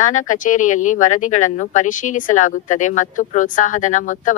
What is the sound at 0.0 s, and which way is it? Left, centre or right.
Speech, left.